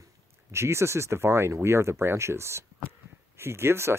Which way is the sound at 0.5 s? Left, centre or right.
Right.